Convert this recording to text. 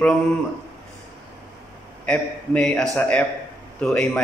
From F may asa F to A.